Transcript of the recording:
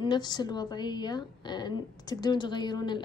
نفس الوضعية، تقدرون تغيرون.